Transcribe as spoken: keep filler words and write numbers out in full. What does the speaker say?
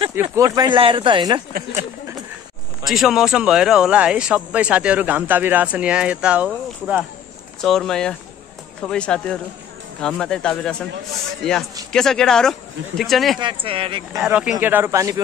यो coat pant लगाएर त होइन। चिसो मौसम भएर होला है सबै साथीहरू घाम तापिरहेछन् यहाँ। यता हो पुरा चौरमा यहाँ सबै साथीहरू घाम मात्रै तापिरहेछन्। यहाँ के छ केटाहरू, ठिक छ नि? रकिङ केटाहरू पानी पिउ।